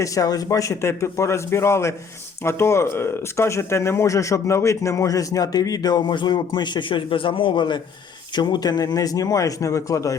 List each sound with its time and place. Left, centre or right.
0.0 s speech: left
8.4 s speech: left